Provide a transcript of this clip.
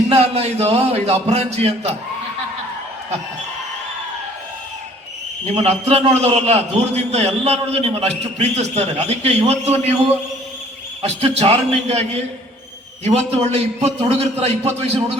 ಚಿನ್ನ ಅಲ್ಲ ಇದು, ಇದು ಅಪರಂಜಿ ಅಂತ. ನಿಮ್ಮನ್ನ ಹತ್ರ ನೋಡಿದವರಲ್ಲ, ದೂರದಿಂದ ಎಲ್ಲ ನೋಡಿದ್ರೆ ನಿಮ್ಮನ್ನ ಅಷ್ಟು ಪ್ರೀತಿಸ್ತಾರೆ. ಅದಕ್ಕೆ ಇವತ್ತು ನೀವು ಅಷ್ಟು ಚಾರ್ಮಿಂಗ್ ಆಗಿ, ಇವತ್ತು ಒಳ್ಳೆ 20 ಹುಡುಗರ ತರ, 20 ವಯಸ್ಸಿನ ಹುಡುಗರ.